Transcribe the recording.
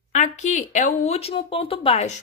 Aqui é o último ponto baixo.